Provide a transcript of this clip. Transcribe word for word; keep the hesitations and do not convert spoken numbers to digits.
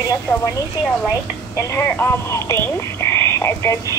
So when you see a like in her um things, and then.